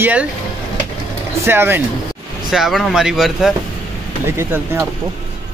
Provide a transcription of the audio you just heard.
L 7 हमारी birth है, लेके चलते हैं आपको।